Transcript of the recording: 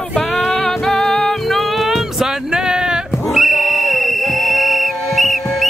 Baba mnumzane.